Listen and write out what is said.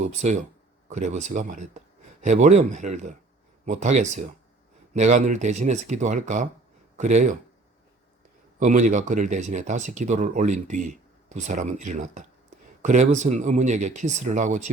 없어요. 그레버스가 말했다. 해보렴, 헤럴드. 못하겠어요. 내가 늘 대신해서 기도할까? 그래요. 어머니가 그를 대신해 다시 기도를 올린 뒤 두 사람은 일어났다. 그레버스는 어머니에게 키스를 하고